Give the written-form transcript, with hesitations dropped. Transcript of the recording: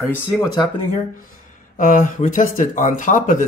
Are you seeing what's happening here? We tested on top of the